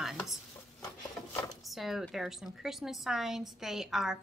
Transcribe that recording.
So there are some Christmas signs. They are